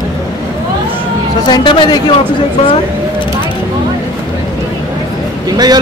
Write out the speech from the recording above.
Sir centre में देखिए वापस एक बार। किंग भाई।